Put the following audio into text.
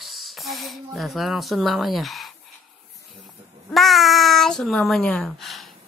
Nah, sekarang sun mamanya. Bye. Sun mamanya.